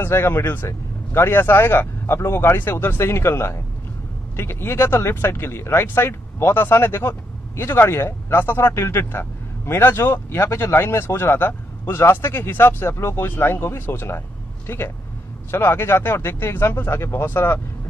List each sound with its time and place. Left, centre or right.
0.0 s speech: left